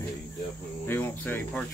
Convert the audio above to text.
Yeah, you definitely He won't sell you parts.